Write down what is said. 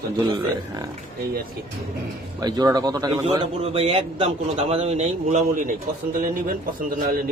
জলিল ভাই, হ্যাঁ। এই আর কি। ভাই, জোড়াটা কত টাকা লাগবে? এই জোড়াটা পড়বে ভাই একদম কোনো দামাদামি নেই, মুলামুলি নেই। পছন্দ হলে নিবেন, পছন্দ না হলে।